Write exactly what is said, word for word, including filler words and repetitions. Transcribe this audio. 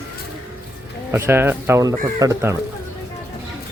പക്ഷേ ടൗണിന്റെ തൊട്ടടുത്താണ്.